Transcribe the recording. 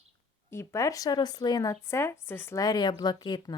І перша рослина – це сеслерія блакитна.